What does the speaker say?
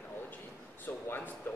Technology. So once those